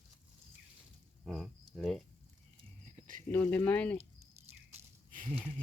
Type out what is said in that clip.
เละ โดนใบไม้นี่